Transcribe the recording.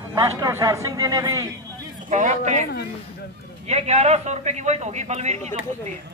Master Hoshiyar Singh ji ने भी बहुत, ये 1100 रुपए की वही तो होगी बलवीर की जो कुश्ती है।